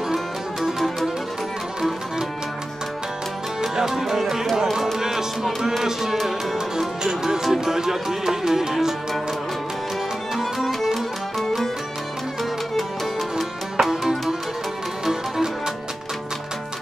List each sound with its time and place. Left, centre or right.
1.8 s music: centre
3.7 s music: centre
10.3 s music: centre
13.8 s music: right